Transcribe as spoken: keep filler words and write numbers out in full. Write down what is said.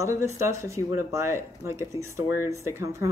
A lot of this stuff, if you would have bought like at these stores, they come from.